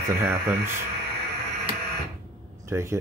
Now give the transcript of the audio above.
Nothing happens. Take it.